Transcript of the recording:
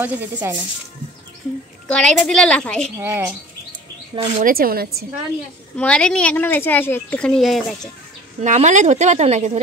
সহজে যেতে চায় না। কড়াইটা দিলে লাফায়। হ্যাঁ, না মরেছে মনে হচ্ছে। মরেনি, এখনো বেঁচে আছে, একটুখানি হয়ে গেছে। নামালে ধরতে পারতাম না, ধরে।